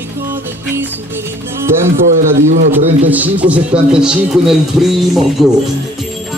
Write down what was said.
Tempo era di 1:35,75 nel primo go.